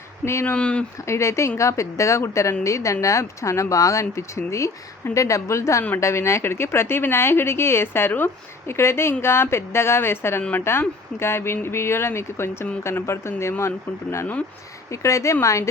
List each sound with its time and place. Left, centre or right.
0.3 s speech: left
0.5 s speech: centre
1.0 s speech: left